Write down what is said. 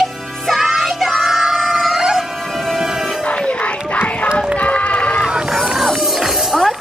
最高。